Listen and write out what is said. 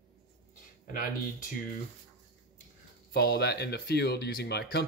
And I need to follow that in the field using my compass.